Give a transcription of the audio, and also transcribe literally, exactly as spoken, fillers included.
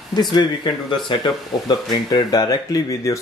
This way we can do the setup of the printer directly with your